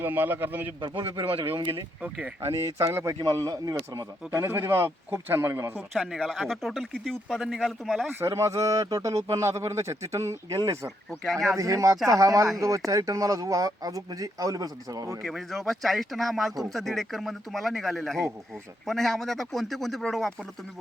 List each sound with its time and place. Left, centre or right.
0.0 s a man's voice: right
2.0 s speech: centre
2.4 s speech: right
4.3 s speech: right
5.9 s a man's voice: centre
7.4 s a man's voice: centre
8.2 s speech: right
11.2 s a man's voice: centre
11.5 s speech: right
15.2 s a man's voice: centre